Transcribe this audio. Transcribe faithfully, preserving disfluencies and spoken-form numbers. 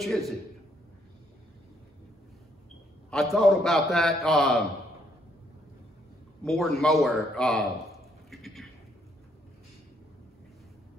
Is it? I thought about that uh, more and more. Uh,